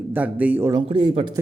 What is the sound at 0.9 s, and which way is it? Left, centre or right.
Speech, right.